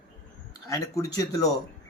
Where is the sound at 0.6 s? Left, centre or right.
Centre.